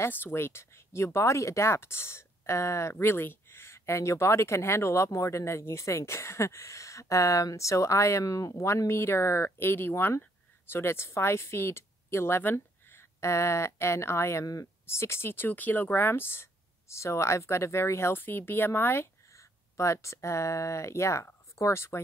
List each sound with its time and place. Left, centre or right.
0.0 s a woman's voice: left
14.4 s speech: left
14.9 s speech: left
19.3 s speech: left